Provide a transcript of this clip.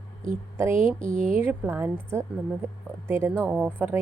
ഇത്രയും 7 പ്ലാന്റ്സ് നമുക്ക് തരുന്ന ഓഫർ.